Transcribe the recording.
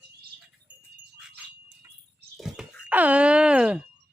เออ